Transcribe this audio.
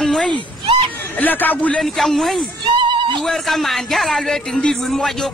Ŋuɛ̈i, la ka gulen ca ŋuɛ̈i. Yï wɛ̈ɛ̈r kaman jäl a lueel tiŋ dït wën muɔc yok.